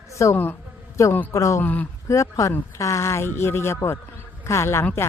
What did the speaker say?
ส่งจงกรมเพื่อผ่อนคลายอิริยาบถค่ะหลังจาก